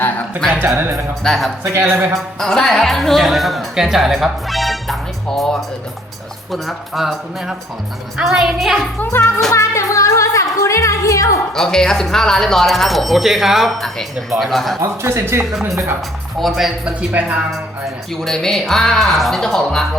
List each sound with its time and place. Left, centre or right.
0.7 s a man's voice: right
1.2 s speech: centre
1.6 s a man's voice: right
2.1 s speech: centre
9.0 s music: left
11.5 s speech: centre
14.8 s a man's voice: right
16.4 s speech: centre
17.0 s speech: centre
18.2 s speech: centre